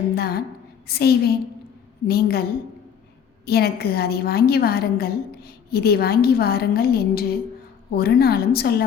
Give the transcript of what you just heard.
தான் செய்வேன். நீங்கள் எனக்கு அதை வாங்கி வாருங்கள், இதை வாங்கி வாருங்கள் என்று ஒரு நாளும் சொல்ல.